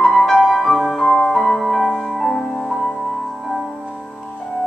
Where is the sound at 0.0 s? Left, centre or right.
Centre.